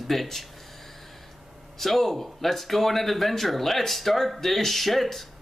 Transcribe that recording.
Bitch. So, let's go on an adventure. Let's start this shit.